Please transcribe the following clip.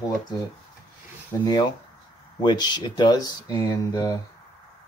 Pull up the nail, which it does, and.